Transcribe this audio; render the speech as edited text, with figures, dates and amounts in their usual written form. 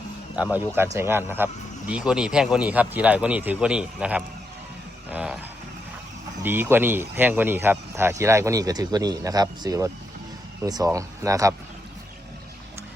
ตามอายุการใช้งานนะครับ ดีกว่านี้แพงกว่านี้ครับขี่ไล่กว่านี้ถือกว่านี้นะครับ ดีกว่านี้แพงกว่านี้ครับถ้าขี่ไล่กว่านี้ก็ถือกว่านี้นะครับซื้อรถ มือสองนะครับ